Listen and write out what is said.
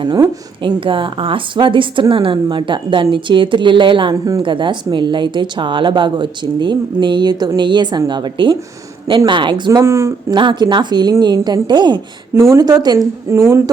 ఇంకా ఆస్వాదిస్తున్నాను అనమాట దాన్ని. చేతులు ఇలా ఇలా అంటున్నాను కదా, స్మెల్ అయితే చాలా బాగా వచ్చింది. నెయ్యి వేసాం కాబట్టి. నేను మ్యాక్సిమం నా ఫీలింగ్ ఏంటంటే నూనెతో.